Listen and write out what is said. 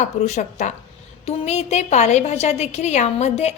वापरू शकता. तुम्ही इथे पालेभाज्या देखील यामध्ये.